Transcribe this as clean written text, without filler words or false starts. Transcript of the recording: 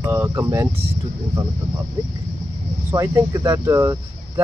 comment in front of the public. So I think that.